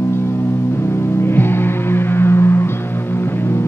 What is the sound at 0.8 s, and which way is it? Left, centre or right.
Music, left.